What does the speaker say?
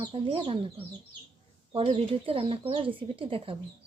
মাথা দিয়ে রান্না করব। পরের ভিডিওতে রান্না করার রেসিপিটি দেখাবো।